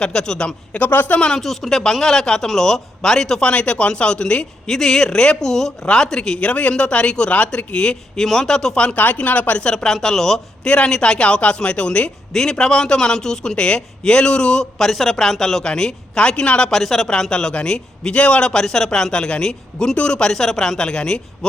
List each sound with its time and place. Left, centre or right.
0.0 s speech: centre
0.9 s speech: left
1.3 s speech: centre
3.4 s speech: left
8.8 s speech: left
9.6 s speech: centre
10.7 s speech: centre
16.7 s speech: centre
18.6 s speech: centre
20.3 s speech: centre